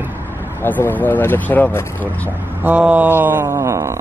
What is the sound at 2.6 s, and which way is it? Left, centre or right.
Speech, centre.